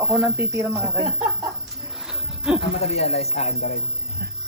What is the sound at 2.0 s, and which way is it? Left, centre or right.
Wild animals, centre.